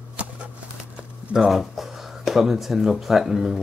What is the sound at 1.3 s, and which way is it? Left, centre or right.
Speech, centre.